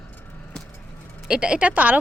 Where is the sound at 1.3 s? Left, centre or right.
Centre.